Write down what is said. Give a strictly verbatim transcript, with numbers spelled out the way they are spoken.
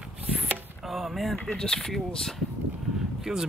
Oh man, it just feels, feels